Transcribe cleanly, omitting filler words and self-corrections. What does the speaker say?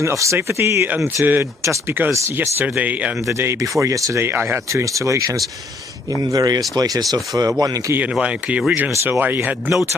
Of safety, and just because yesterday and the day before yesterday I had two installations in various places of one in Kiev and one in Kiev region, so I had no time.